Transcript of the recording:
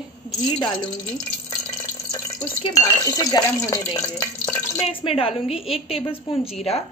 घी डालूंगी। उसके बाद इसे गर्म होने देंगे। मैं इसमें डालूंगी 1 टेबलस्पून जीरा।